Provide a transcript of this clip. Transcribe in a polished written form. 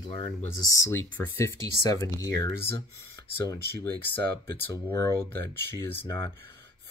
Learn was asleep for 57 years. So when she wakes up, it's a world that she is not